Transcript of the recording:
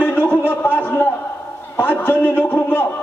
Nukhungo 5 jonni nukhungo.